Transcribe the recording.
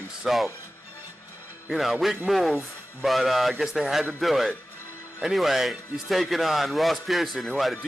So, you know, weak move, but I guess they had to do it. Anyway, he's taking on Ross Pearson, who had a